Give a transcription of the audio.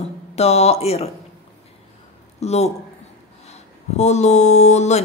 തോഇർ. ലു ഹുലൂലുൻ.